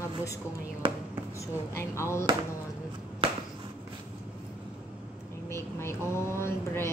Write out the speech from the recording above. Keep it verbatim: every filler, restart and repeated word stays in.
Boss ko ngayon. So, I'm all alone. I make my own bread.